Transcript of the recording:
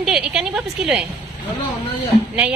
Dia ikan ni berapa sekilo eh? Naya.